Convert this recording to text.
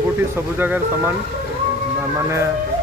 ସବୁଠି ସବୁ ଜାଗାରେ ସମାନ ମାନେ।